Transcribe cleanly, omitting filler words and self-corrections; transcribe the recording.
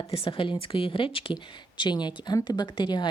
Сахалінської гречки чинять антибактеріальну.